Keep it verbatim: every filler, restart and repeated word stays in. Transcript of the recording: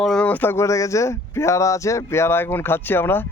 ব্যবস্থা করে রেখেছে, পেয়ারা আছে, পেয়ারা এখন খাচ্ছি আমরা।